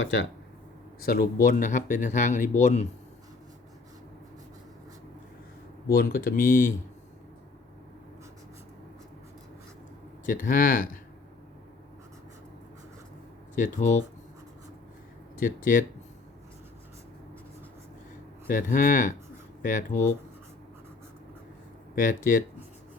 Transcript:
จะ สรุปบนนะครับ เป็นแนวทางอันนี้บน บนก็จะมี 75 76 77 85 86 87